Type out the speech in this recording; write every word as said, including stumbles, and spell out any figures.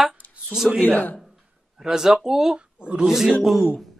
سئل. رزقوا. رزقوا.